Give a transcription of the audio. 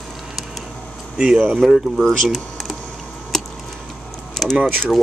The American version. I'm not sure.